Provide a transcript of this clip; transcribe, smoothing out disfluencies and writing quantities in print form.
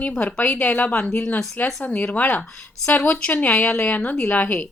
भरपाई द्यायला बांधील नसल्याचा निर्वाळा सर्वोच्च न्यायालयानं दिला आहे.